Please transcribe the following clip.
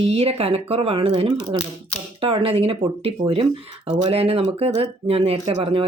തീരെ കനക്കുറവാണ് താനും. അത് കണ്ടോ, തൊട്ട ഉടനെ അതിങ്ങനെ പൊട്ടിപ്പോരും. അതുപോലെ തന്നെ നമുക്കത് ഞാൻ നേരത്തെ പറഞ്ഞ പോലെ.